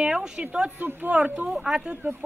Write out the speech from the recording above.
Meu și tot suportul, atât pe